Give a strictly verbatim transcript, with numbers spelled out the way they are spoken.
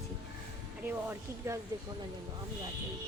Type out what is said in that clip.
আরে অর্কিড গাছ দেখো না যেন, আম গাছ।